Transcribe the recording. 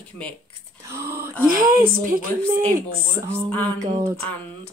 Mix. Yes, Pick and Mix. Oh my God. And